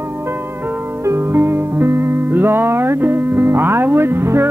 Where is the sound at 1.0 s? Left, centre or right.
Right.